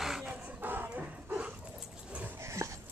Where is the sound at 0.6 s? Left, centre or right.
Right.